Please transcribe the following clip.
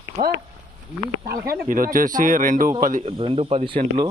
ఇది వచ్చేసి 2.10 సెంట్లు.